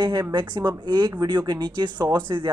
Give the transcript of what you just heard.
हैं। मैक्सिमम एक वीडियो के नीचे 100 से ज़्यादा।